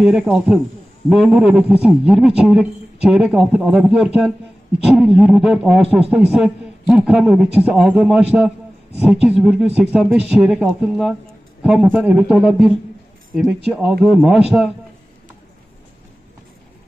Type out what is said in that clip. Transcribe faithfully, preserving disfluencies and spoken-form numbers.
Çeyrek altın, memur emeklisi yirmi çeyrek, çeyrek altın alabiliyorken iki bin yirmi dört Ağustos'ta ise bir kamu emekçisi aldığı maaşla sekiz virgül seksen beş çeyrek altınla kamudan emekli olan bir emekçi aldığı maaşla.